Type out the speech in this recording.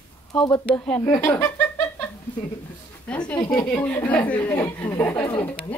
How about the hand? 私はこういう感じで。そうかね。